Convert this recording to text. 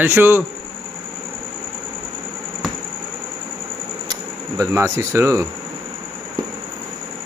अंशु, बदमाशी शुरू।